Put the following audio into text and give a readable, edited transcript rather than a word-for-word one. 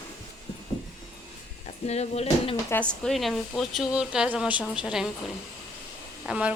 আপনারা বলেন আমি কাজ করি না, আমি প্রচুর কাজ আমার সংসারে আমি করি। আমার।